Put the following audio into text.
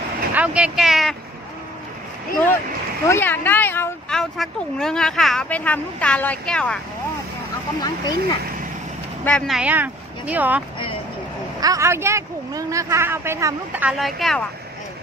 เอาแก่ๆหนูอยากได้เอาชักถุงนึงอะค่ะ เอาไปทำลูกตาลลอยแก้วอะ อ๋อเอากำลังกินน่ะ แบบไหนอะนี่หรอ เออ เอาแยกถุงนึงนะคะ เอาไปทำลูกตาลลอยแก้วอะ เออ